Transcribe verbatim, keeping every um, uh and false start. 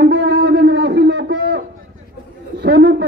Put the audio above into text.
گنگووال دے نواسی لوکو، سانوں۔